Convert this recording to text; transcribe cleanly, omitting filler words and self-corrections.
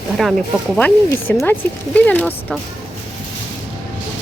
Грамів пакування 18,90.